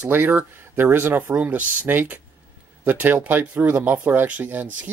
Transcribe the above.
Later, there is enough room to snake the tailpipe through. The muffler actually ends here.